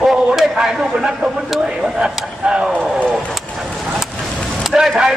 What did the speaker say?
โอ้โหได้ถ่ายรูปกับนักวุฒิด้วย ได้ถ่าย